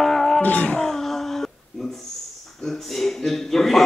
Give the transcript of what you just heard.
It's You're